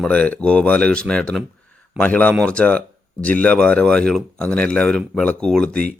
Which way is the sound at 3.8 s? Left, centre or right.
Centre.